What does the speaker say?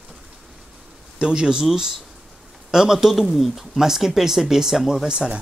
Então Jesus ama todo mundo, mas quem perceber esse amor vai sarar.